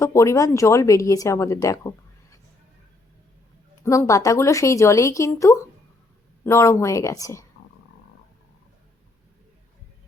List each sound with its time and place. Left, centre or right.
0.0 s a woman's voice: centre
3.8 s a woman's voice: centre